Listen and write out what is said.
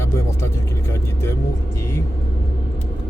Ja byłem ostatnio kilka dni temu i